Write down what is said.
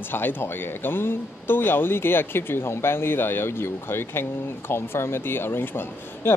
踩台嘅，咁都有呢幾日 keep 住同 band leader 有搖佢傾 confirm 一啲 arrangement，因為。